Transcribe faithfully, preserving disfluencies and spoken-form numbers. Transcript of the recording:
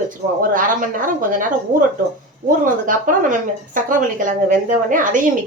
வச்சுருவோம். ஒரு அரை மணி நேரம் கொஞ்ச நேரம் ஊறட்டும். ஊறினதுக்கப்புறம் நம்ம சக்கரவள்ளி கிழங்கு வெந்தவொடனே அதையும்.